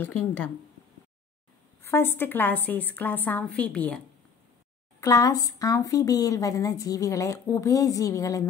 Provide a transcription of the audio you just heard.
Kingdom. First class is class Amphibia. Class ആംഫിബിയയിൽ വരുന്ന ജീവികളെ ഉഭയജീവികൾ എന്ന്